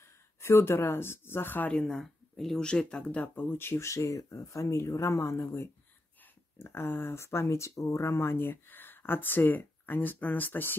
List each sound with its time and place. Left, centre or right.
0.4 s speech: left
1.9 s speech: centre
3.3 s speech: left
8.2 s speech: left